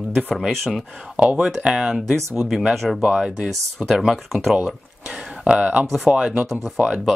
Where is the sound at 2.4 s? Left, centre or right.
Centre.